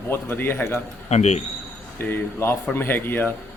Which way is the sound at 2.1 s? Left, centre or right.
Left.